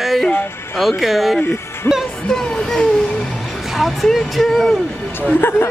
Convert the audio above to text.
Okay. I'll teach you.